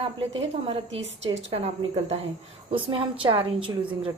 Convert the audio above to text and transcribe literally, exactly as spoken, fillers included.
नाप लेते हैं तो हमारा तीस चेस्ट का नाप निकलता है, उसमें हम चार इंच लूजिंग रखते।